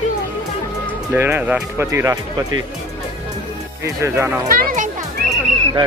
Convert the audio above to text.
देख रहे हैं राष्ट्रपति, राष्ट्रपति यहीं से जाना होगा।